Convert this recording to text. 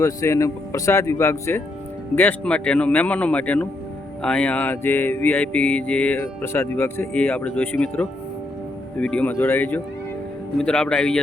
છે અને પ્રસાદ વિભાગ છે ગેસ્ટ માટેનો, મહેમાનો માટેનું. અહીંયા જે વીઆઈપી જે પ્રસાદ વિભાગ છે એ આપણે જોઈશું મિત્રો. વિડીયોમાં જોડાઈ રહેજો મિત્રો. આપણે આવી ગયા.